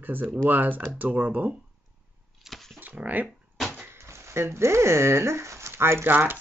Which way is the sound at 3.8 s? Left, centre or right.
Right.